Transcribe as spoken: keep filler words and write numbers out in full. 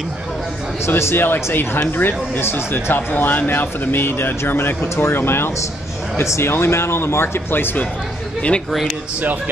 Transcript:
So this is the L X eight hundred. This is the top of the line now for the Meade uh, German equatorial mounts. It's the only mount on the marketplace with integrated self